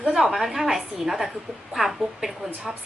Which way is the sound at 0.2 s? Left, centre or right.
Centre.